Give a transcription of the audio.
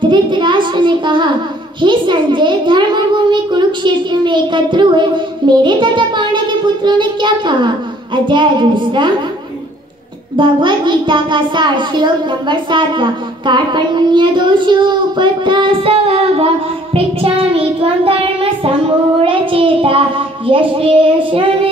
धृतराष्ट्र ने कहा, हे संजय, धर्मभूमि कुरुक्षेत्र में एकत्र हुए मेरे तथा पांडव के पुत्रों ने क्या कहा? अध्याय दूसरा, भगवत गीता का सार, श्लोक नंबर 7वां। कार्पण्य दोषोपता स्वभाव पृच्छामि त्वं धर्म सम्मूढ़चेता यश्रेयसन।